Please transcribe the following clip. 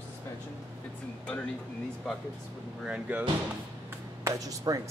Suspension. It's underneath in these buckets where the rear end goes. And that's your springs.